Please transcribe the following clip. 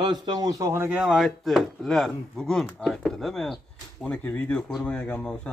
Ustam Musoxon aka ham aytdilar, bugun aytdilar. Men uniki video ko'rmagan ekanman o'sha.